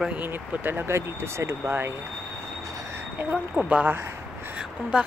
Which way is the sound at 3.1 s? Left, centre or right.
Centre.